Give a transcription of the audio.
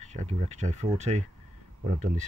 Jaguar XJ40. What I've done this